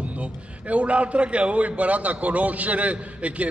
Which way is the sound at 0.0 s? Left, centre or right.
Right.